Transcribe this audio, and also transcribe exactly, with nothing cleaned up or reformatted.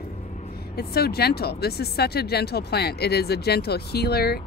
It's so gentle. This is such a gentle plant. It is a gentle healer.